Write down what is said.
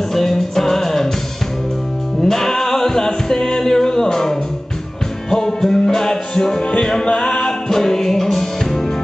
Same time. Now as I stand here alone, hoping that you'll hear my plea.